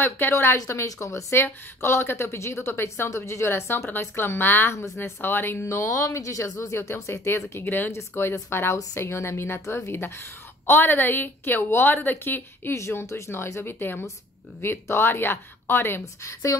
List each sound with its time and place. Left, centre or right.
0.0 s a woman's voice: left
0.6 s a woman's voice: left
5.6 s a woman's voice: left
12.7 s a woman's voice: left
16.0 s speech: left